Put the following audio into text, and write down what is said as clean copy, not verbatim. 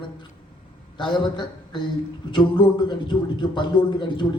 കയറൊക്കെ ഈ ചുണ്ടുകൊണ്ട് കടിച്ചു പിടിച്ചു, പല്ലുകൊണ്ട് കടിച്ചു പിടിച്ചു.